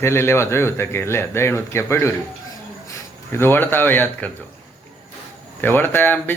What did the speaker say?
થેલી લેવા જોયું તો કે લે, દહીણું કે પડ્યું રહ્યું. કીધું વળતા હવે યાદ કરજો. તે વળતા આમ.